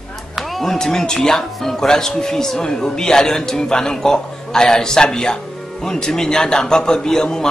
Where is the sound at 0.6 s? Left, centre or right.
Centre.